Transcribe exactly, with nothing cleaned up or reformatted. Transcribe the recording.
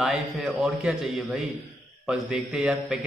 Life है, और क्या चाहिए भाई। बस देखते हैं यार पैकेज।